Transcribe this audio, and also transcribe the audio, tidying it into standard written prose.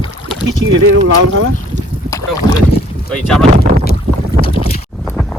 কি চিংড়ি রে এরকম লাল কালার? ওই চাপড়া।